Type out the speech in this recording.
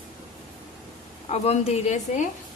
अब हम धीरे से